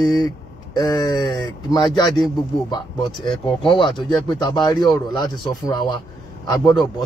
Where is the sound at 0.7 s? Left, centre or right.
Centre.